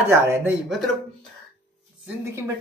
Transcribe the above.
जा रहा है। नहीं मतलब जिंदगी में।